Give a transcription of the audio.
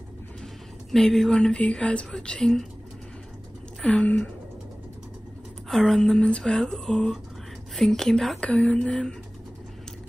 Maybe one of you guys watching are on them as well, or thinking about going on them.